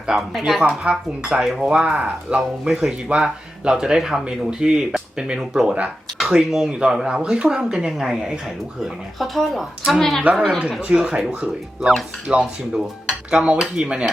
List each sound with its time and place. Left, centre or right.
0.1 s speech: centre
0.6 s speech: right
1.2 s speech: centre
8.8 s speech: centre
10.0 s speech: centre
10.6 s speech: centre
12.4 s speech: centre
13.3 s speech: centre